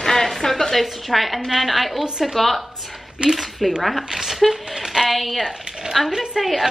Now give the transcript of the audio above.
So I got those to try, and then I also got, beautifully wrapped, I'm gonna say a